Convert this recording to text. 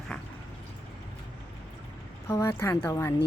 ค่ะ เพราะว่าทานตะวัน